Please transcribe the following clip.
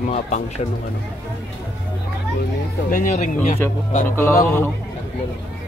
Mga function ng ano. Ito. Ilan yung ring niya? Siya po. Parang kalawang, ano? Tatlo lang.